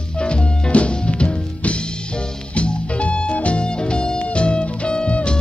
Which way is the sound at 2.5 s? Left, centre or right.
Left.